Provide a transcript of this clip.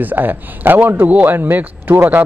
This ayah. I want to go and make two rakat.